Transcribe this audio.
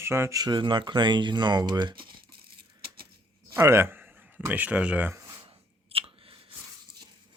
Czy nakleić nowy. Ale myślę, że